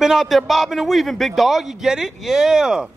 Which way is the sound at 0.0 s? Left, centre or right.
Centre.